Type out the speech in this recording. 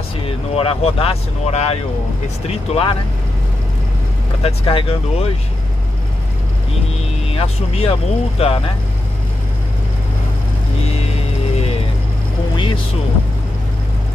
No horário, rodasse no horário restrito lá, né? Para estar descarregando hoje, em assumir a multa, né? E com isso.